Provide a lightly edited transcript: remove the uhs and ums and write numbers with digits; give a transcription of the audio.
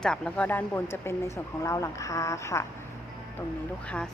จับแล้วก็ด้านบนจะเป็นในส่วนของราวหลังคาค่ะ ตรงนี้ลูกค้า